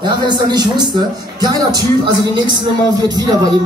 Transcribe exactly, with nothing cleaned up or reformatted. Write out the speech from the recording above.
Ja, wer es noch nicht wusste, geiler Typ, also die nächste Nummer wird wieder bei ihm.